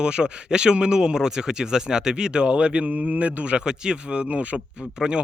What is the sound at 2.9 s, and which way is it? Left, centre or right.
Speech, right.